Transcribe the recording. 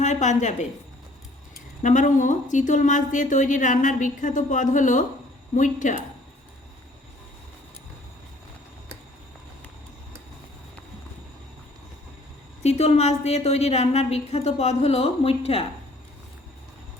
হয় পাঞ্জাবে। নাম্বার 9, চিতল মাছ দিয়ে তৈরি রান্নার বিখ্যাত পদ হলো মুইঠা। চিতল মাছ দিয়ে তৈরি রান্নার বিখ্যাত পদ হলো মুইঠা।